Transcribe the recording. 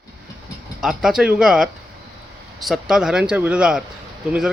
आत्ताच्या युगात सत्ताधाऱ्यांच्या विरोधात तुम्ही जर